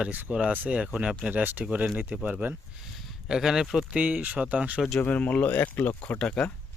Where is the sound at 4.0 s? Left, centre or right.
Centre.